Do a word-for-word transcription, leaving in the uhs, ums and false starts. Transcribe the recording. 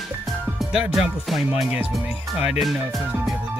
That jump was playing mind games with me. I didn't know if I was gonna be able to do